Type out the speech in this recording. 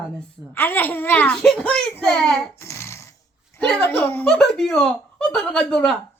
안 했어? 안 했어. 웃기고 있네. 그래놓고 엄마 미워. 엄마랑 안 놀아.